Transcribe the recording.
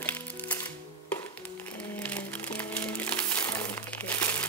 And then, okay.